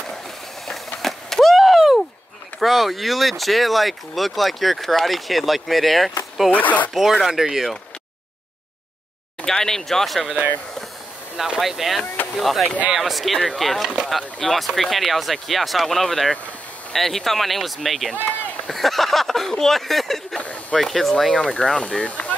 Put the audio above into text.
Woo! Bro, you legit look like you're a karate kid, midair, but with a board under you. A guy named Josh over there in that white van, he was like, hey, I'm a skater kid. You want some free candy? I was like, yeah. So I went over there and he thought my name was Megan. What? Wait, kid's laying on the ground, dude.